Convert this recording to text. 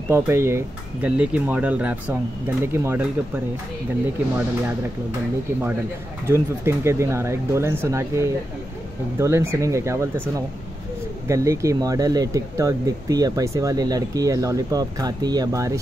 Hop है ये, गली की model rap song, गली की मॉडल के ऊपर है। गली की मॉडल याद रख लो, गली की मॉडल जून 15 के दिन आ रहा है। एक दो लाइन सुना के, एक दो लाइन सुनेंगे, क्या बोलते सुनो। गली की मॉडल है, टिकटॉक दिखती है, पैसे वाली लड़की है, लॉलीपॉप खाती है, बारिश।